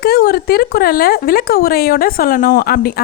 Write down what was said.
ஒரு திருக்குறளை விளக்க உரையோட சொல்லணும் அப்படி.